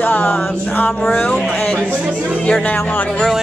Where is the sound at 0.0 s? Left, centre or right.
Left.